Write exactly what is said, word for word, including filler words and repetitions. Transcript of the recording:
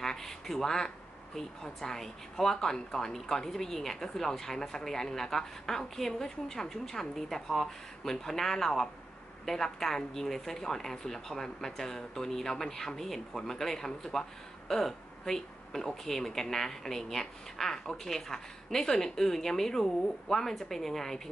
ถือว่าเฮ้ยพอใจ เพราะว่าก่อนก่อนนี้ก่อนที่จะไปยิงอ่ะก็คือลองใช้มาสักระยะหนึ่งแล้วก็อ่ะโอเคมันก็ชุ่มฉ่ำชุ่มฉ่ำดี แต่พอเหมือนพอหน้าเราอ่ะ ได้รับการยิงเลเซอร์ที่อ่อนแอสุดแล้วพอมามาเจอตัวนี้แล้วมันทำให้เห็นผลมันก็เลยทำให้รู้สึกว่า เออเฮ้ยมันโอเคเหมือนกันนะอะไรอย่างเงี้ยอ่ะโอเคค่ะ ในส่วนอื่นๆยังไม่รู้ว่ามันจะเป็นยังไงเพียง